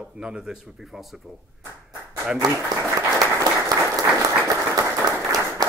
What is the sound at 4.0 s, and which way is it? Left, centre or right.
Applause, right.